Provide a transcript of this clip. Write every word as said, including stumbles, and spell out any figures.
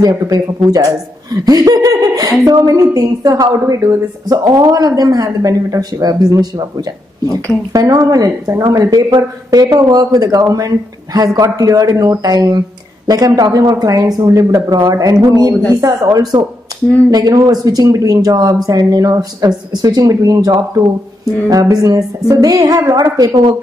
We have to pay for pujas. So many things. So how do we do this? So all of them have the benefit of Shiva, business Shiva Puja. Okay. Phenomenal, phenomenal. Paper, paperwork with the government has got cleared in no time. Like I'm talking about clients who lived abroad and who Oh, need visas also. Mm. Like, you know, who are switching between jobs and, you know, s- uh, switching between job to uh, business. So they have a lot of paperwork.